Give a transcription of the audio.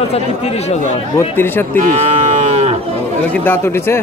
30,000। 32 আর 30। এটা কি দাঁত উঠেছে?